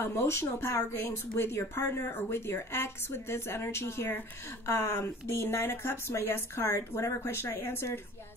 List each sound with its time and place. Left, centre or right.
0.0 s speech: left